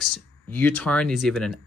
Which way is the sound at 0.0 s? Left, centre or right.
Centre.